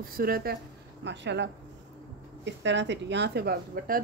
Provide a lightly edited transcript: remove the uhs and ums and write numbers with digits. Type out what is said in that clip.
खूबसूरत है माशाल्लाह। इस तरह से यहाँ से आप दुपट्टा।